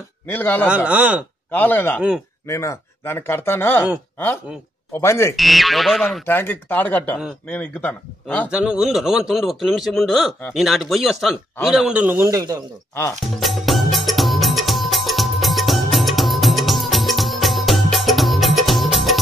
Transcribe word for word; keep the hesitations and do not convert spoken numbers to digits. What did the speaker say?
నీళ్ళు కావాలా? కావాలి కదా, నేను దానికి కడతాను. ఓ పని చేయి, నువ్వు పోయి దానికి ట్యాంక్ తాడు కట్ట, నేను ఇగ్గుతాను. ఉండు నువ్వు ఉండు, ఒక్క నిమిషం ఉండు, నేను అటు పోయి వస్తాను. ఈడే ఉండు, నువ్వు ఉండు, ఈడే ఉండు.